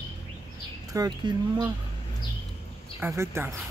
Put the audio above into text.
Tranquillement avec ta.